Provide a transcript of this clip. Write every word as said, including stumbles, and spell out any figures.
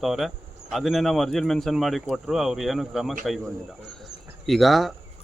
ಅವ್ರೆ. ಅದನ್ನೇ ನಾವು ಅರ್ಜಿಲಿ ಮೆನ್ಷನ್ ಮಾಡಿ ಕೊಟ್ಟರು, ಅವ್ರು ಏನು ಕ್ರಮ ಕೈಗೊಂಡಿಲ್ಲ. ಈಗ.